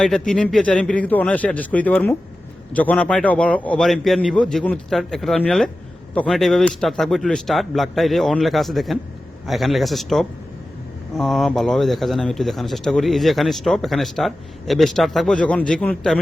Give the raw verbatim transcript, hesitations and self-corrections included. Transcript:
এটা তিন এম্পিয়ার চার এম্পিয়ার কিন্তু অনায়াসে অ্যাডজাস্ট করে দিতে পারবো। যখন আপনার এটা over over ampere নিব যে কোনো একটা টার্মিনালে, তখন এটা এইভাবে স্টার্ট থাকবে। এটা স্টার্ট, ব্ল্যাকটা এটা অন লেখা আছে দেখেন, আর এখানে লেখা আছে স্টপ। ভালোভাবে দেখা যায় না, আমি একটু দেখানোর চেষ্টা করি। এই যে এখানে স্টপ, এখানে স্টার্ট, এবার স্টার্ট থাকবো যখন যে কোনো।